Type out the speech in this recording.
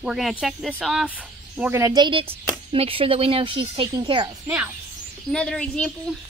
We're going to check this off. We're going to date it, make sure that we know she's taken care of. Now, another example.